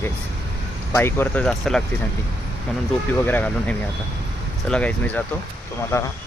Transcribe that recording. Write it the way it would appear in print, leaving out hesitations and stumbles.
गाईस, बाईकवर तर जास्त लागते थंडी, म्हणून टोपी वगैरे घालून आहे मी आता. चला गाईस, मी जातो तुम्हाला.